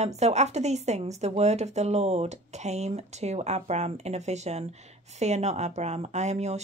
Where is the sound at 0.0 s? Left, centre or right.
Right.